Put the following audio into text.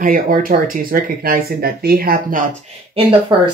Higher authorities recognizing that they have not in the first.